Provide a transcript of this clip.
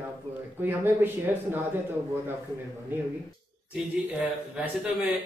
आप कोई हमें कोई शेर सुना दे तो बहुत आपकी मेहरबानी होगी। जी, वैसे तो मैं।